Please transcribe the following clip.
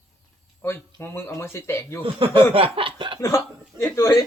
โอ้ยหัวมึงเอามาสิแตกอยู่ เนาะยายตุ้ย